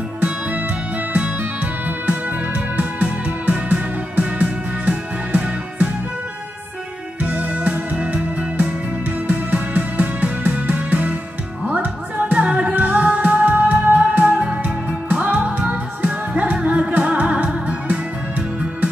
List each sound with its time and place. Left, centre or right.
0.2 s music: right
7.2 s music: right
12.7 s music: right